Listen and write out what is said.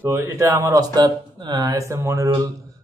তো এটা আমার ওস্তাদ SM Monirul.